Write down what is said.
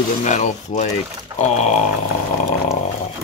The metal flake. Oh.